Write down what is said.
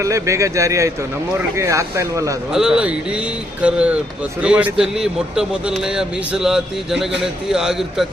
ಬೇಗ ಜಾರಿ ಆಯ್ತು, ನಮ್ಮವ್ರಿಗೆ ಆಗ್ತಾ ಇಲ್ವಲ್ಲ ಅದು. ಅಲ್ಲಲ್ಲ, ಇಡೀ ದೇಶದಲ್ಲಿ ಮೊಟ್ಟ ಮೊದಲನೆಯ ಮೀಸಲಾತಿ ಜನಗಣತಿ ಆಗಿರ್ತಕ್ಕ.